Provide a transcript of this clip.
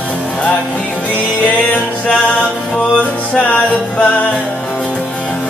I keep the ends out for the tie that binds.